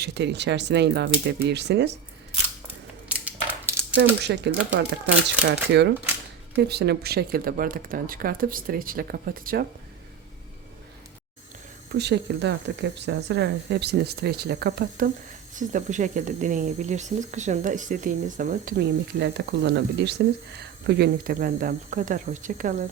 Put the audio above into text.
Poşetin içerisine ilave edebilirsiniz. Ben bu şekilde bardaktan çıkartıyorum. Hepsini bu şekilde bardaktan çıkartıp streç ile kapatacağım. Bu şekilde artık hepsi hazır. Hepsini streç ile kapattım. Siz de bu şekilde deneyebilirsiniz. Kışın da istediğiniz zaman tüm yemeklerde kullanabilirsiniz. Bugünlük de benden bu kadar. Hoşça kalın.